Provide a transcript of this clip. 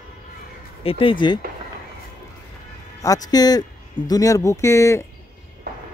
এটাই যে আজকে দুনিয়ার বুকে।